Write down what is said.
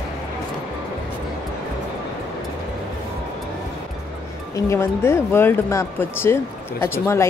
இங்கே வந்து world map வச்சு அது சும்மா.